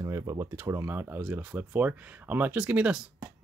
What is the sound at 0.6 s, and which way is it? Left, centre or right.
Speech, right.